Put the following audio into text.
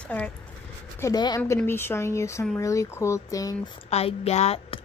Alright, today I'm going to be showing you some really cool things I got.